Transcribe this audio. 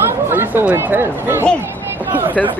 Why you so intense? Boom! Intense.